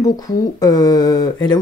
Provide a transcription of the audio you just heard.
Beaucoup. Elle a